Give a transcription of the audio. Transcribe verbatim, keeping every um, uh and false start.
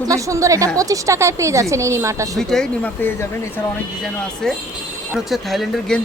সুন্দর, এটা হ্যাঁ। পঁচিশ টাকায় পেয়ে যাচ্ছেন এই নিমাটা। দুইটাই নিমা পেয়ে যাবেন। এছাড়া অনেক ডিজাইনও আছে। আর হচ্ছে থাইল্যান্ডের গেঞ্জি।